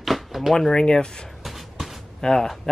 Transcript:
I'm wondering if that